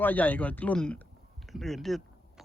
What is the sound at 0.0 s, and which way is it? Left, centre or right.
Speech, centre.